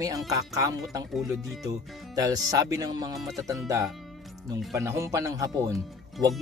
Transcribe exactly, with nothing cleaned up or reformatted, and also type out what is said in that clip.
Ang kakamot ang ulo dito dahil sabi ng mga matatanda nung panahon pa ng Hapon, huwag.